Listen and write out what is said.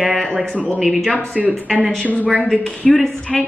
Like some Old Navy jumpsuits, and then she was wearing the cutest tank.